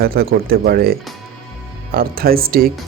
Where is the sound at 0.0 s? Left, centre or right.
Right.